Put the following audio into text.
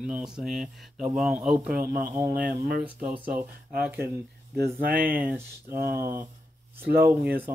You know what I'm saying? That way I'm open up my online merch store so I can design slogans.